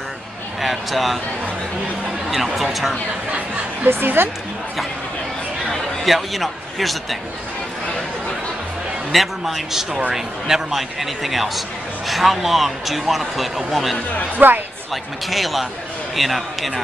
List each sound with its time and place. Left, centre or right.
0.6 s speech: centre
2.3 s speech: centre
3.8 s a woman's voice: right
6.0 s speech: centre
9.1 s a man's voice: centre
14.4 s speech: right
14.9 s speech: centre